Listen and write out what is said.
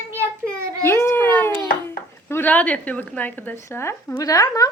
Yapıyoruz. Yeah. Burak da yapıyor bakın arkadaşlar. Burak ne